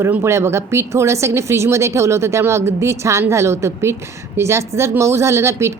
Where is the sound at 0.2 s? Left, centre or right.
Right.